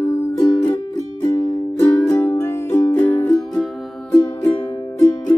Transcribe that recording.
How great thou art.